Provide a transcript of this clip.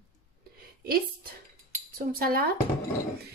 isst zum Salat.